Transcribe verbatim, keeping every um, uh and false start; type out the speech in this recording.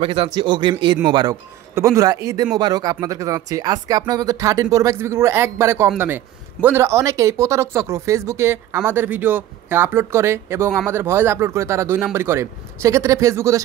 সবাইকে জানাচ্ছি অগ্রিম ঈদ মোবারক। তো বন্ধুরা, ঈদ মোবারক আপনাদেরকে জানাচ্ছি। আজকে আপনাদের মধ্যে thirteen pro max বিক্রি করবো একবারে কম দামে। বন্ধুরা, অনেকেই প্রতারক চক্র ফেসবুকে আমাদের ভিডিও আপলোড করে এবং আমাদের ভয়েস আপলোড করে তারা দুই নম্বরই করে। সেক্ষেত্রে ফেসবুকে।